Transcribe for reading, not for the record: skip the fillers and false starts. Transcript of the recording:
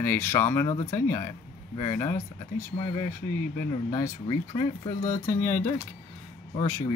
And a Shaman of the Tenyi. Very nice. I think she might have actually been a nice reprint for the Tenyi deck. Or she could be